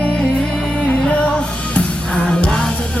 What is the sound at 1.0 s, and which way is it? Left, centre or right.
Music, left.